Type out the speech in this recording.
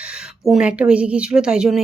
12:45 বেজে গিয়েছিলো, তাই জন্য।